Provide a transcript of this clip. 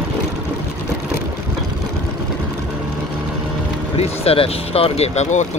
Lisszeres Stargébe voltunk.